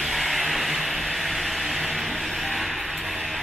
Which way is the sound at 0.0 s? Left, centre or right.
Centre.